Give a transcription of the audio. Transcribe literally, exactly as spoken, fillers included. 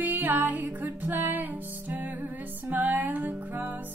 I could plaster a smile across.